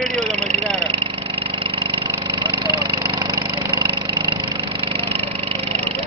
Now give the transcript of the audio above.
ویډیو ده مزیداره.